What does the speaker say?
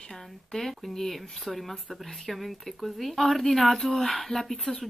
Quindi sono rimasta praticamente così. Ho ordinato la pizza su